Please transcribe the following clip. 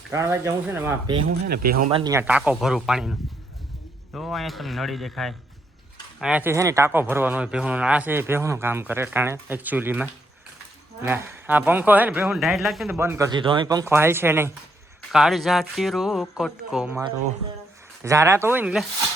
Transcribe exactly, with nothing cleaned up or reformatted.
ત્રણ વાગે હું છે ને માં ભેહું છે ને, ભેહું બાંધી અહીંયા ટાંકો ભરું પાણીનો. તો અહીંયા તમને નળી દેખાય, અહીંયાથી છે ને ટાંકો ભરવાનો હોય ભેહુંનો. આ છે એ ભેહુંનું કામ કરે ટાણે એકચ્યુઅલીમાં. ને આ પંખો છે ને, ભેહું ઢાઈટ લાગશે ને તો બંધ કરી દીધો. અહીં પંખો હાલ છે નહીં. કાળજા ચીરો કટકો મારો ઝારા તો હોય ને એટલે.